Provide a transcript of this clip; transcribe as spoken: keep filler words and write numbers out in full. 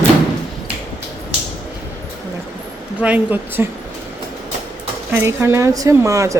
দেখো ড্রয়িং করছে। আর এখানে আছে মাছ।